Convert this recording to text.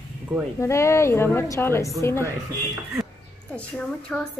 Nó đấy, giờ là mất cho lại xin này. Tại sao nó mất cho.